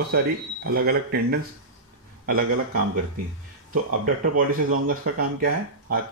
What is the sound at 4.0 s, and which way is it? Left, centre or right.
Speech, right.